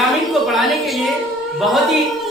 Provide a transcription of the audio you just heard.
ग्रामीण को पढ़ाने के लिए बहुत ही।